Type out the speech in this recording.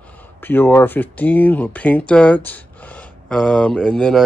POR-15, we'll paint that. And then I